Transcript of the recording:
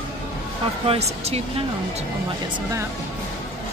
Half price at £2. I might get some of that.